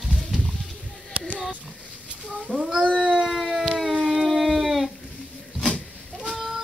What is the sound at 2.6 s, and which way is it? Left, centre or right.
Cat, right.